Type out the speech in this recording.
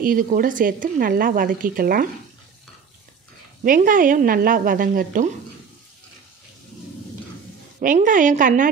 இது கூட சேர்த்து நல்லா வதக்கிக்கலாம். வெங்காயம் நல்லா வதங்கட்டும். வெங்காயம் கண்ணாடி.